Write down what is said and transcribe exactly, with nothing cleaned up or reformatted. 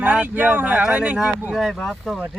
મરી ગયા હે, હવે નહીં જીવવું. ના પીવાય, બાપ તો વધે.